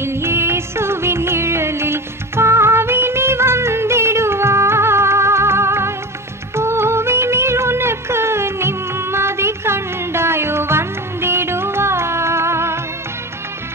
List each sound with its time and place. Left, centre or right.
0.0 s music: right